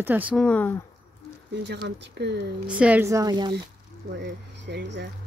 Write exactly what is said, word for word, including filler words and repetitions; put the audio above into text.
De toute façon, euh, On dirait un petit peu. C'est Elsa, regarde. Ouais, c'est Elsa.